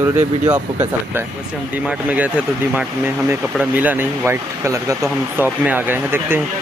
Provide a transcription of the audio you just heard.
जरूर ये वीडियो आपको कैसा लगता है। वैसे हम डीमार्ट में गए थे तो डीमार्ट में हमें कपड़ा मिला नहीं वाइट कलर का, तो हम शॉप में आ गए हैं। देखते हैं।